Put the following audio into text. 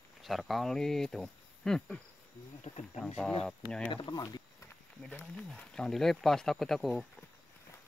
Besar kali itu. Ada gendang. Tangkapnya ya. Tempat mandi. Jangan dilepas, takut aku.